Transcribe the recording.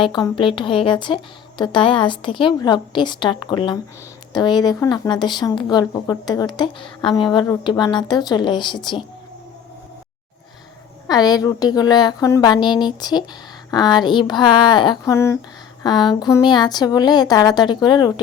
Complete হয়ে গেছে। তো তাই আজ থেকে ভ্লগটি স্টার্ট করলাম। তো এই দেখুন, আপনাদের সঙ্গে গল্প করতে করতে আমি আবার রুটি বানাতেও চলে এসেছি। আর এই রুটিগুলো এখন বানিয়ে নিচ্ছি। আর ইভা এখন ঘুমিয়ে আছে বলে তাড়াতাড়ি করে রুটি।